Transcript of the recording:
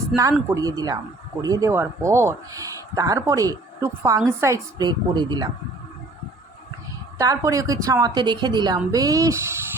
স্নান করিয়ে দিলাম। করিয়ে দেওয়ার পর তারপরে একটু ফাঙ্গিসাইড স্প্রে করে দিলাম। তারপরে ওকে ছাওয়াতে রেখে দিলাম। বেশ।